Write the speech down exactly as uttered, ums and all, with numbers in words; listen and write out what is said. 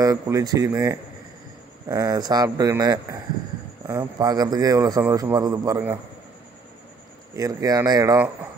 குளிச்சிக்கின்னு சாப்பிட்டுக்கின்னு பார்க்கறதுக்கே எவ்வளோ சந்தோஷமாக இருக்குது பாருங்கள். இயற்கையான இடம்.